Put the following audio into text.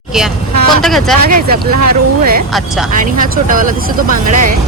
कोणता घ्यायचा? हा घ्यायचा आपला, हा रोहू आहे. आणि हा छोटावाला दिसतो तो बांगडा आहे.